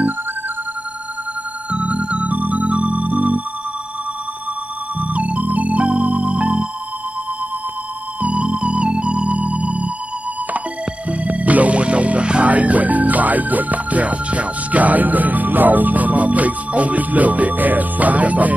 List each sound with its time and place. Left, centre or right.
1.7 s music: right
5.0 s music: right
8.2 s music: right
11.1 s music: right